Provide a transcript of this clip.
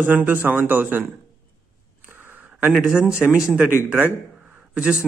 To 7000, and it is a semisynthetic drug which is